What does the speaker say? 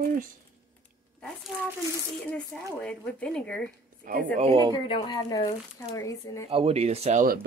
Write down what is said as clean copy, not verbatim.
That's why I've been just eating a salad with vinegar. Because the vinegar don't have no calories in it. I would eat a salad,